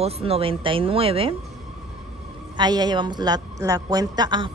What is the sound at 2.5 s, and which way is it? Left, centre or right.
A woman's voice, centre.